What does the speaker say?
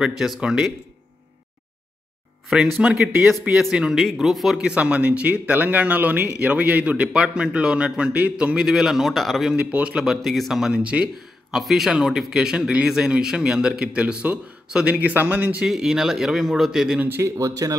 చేసుకోండి. ఫ్రెండ్స్, మనకి టీఎస్పీఎస్సీ నుండి గ్రూప్ 4కి సంబంధించి తెలంగాణలోని 25 డిపార్ట్మెంట్లో ఉన్నటువంటి 9168 పోస్టుల భర్తీకి సంబంధించి official notification release అయిన విషయం మీ అందరికీ తెలుసు. సో దీనికి సంబంధించి ఈ నెల 23వ తేదీ నుంచి వచ్చే నెల